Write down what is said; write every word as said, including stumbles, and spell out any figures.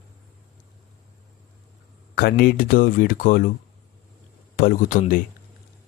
కన్నీటితో వీడ్కోలు పలుకుతుంది.